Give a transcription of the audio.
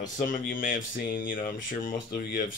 Some of you may have seen, you know, I'm sure most of you have